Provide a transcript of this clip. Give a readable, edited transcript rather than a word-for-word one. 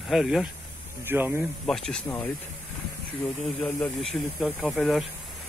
Her yer caminin bahçesine ait. Şu gördüğünüz yerler, yeşillikler, kafeler.